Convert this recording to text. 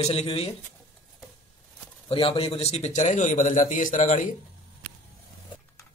लिखी हुई है। और यहाँ पर ये कुछ इसकी पिक्चर है जो ये बदल जाती है इस तरह गाड़ी है।